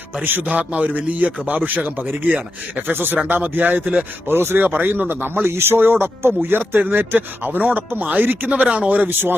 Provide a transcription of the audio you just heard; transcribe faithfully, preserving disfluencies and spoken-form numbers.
പരിശുദ്ധാത്മാവ് ഒരു വലിയ കൃപാഭിഷേകം പകരുകയാണ്. F S S രണ്ടാം അധ്യായത്തിൽ പൗലോസ് പറയുന്നുണ്ട്, നമ്മൾ ഈശോയോടൊപ്പം ഉയർത്തെഴുന്നേറ്റ് അവനോടൊപ്പം ആയിരിക്കുന്നവരാണ് ഓരോ വിശ്വാസ.